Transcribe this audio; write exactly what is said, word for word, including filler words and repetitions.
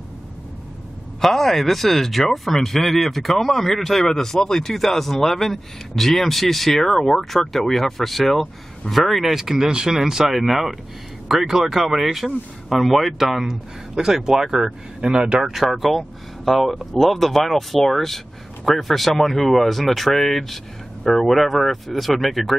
Hi, this is Joe from Infiniti of Tacoma. I'm here to tell you about this lovely two thousand eleven G M C Sierra work truck that we have for sale. Very nice condition inside and out. Great color combination on white, on looks like black or in a dark charcoal. Uh, love the vinyl floors. Great for someone who uh, is in the trades or whatever. If this would make a great